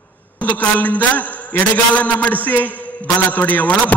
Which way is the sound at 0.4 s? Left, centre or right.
Left.